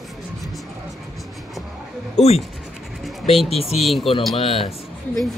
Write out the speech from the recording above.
Uy, 25 nomás.